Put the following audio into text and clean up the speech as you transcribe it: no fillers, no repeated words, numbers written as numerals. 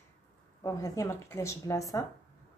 Bon، هذه ما لقيتلاش بلاصة.